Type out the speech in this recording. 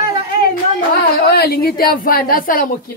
Oyo alingi te avanda asala mokili.